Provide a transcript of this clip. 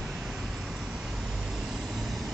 (no speech)